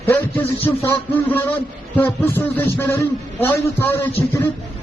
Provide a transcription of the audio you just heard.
Herkes için farklı uygulanan toplu sözleşmelerin aynı tarihe çekilip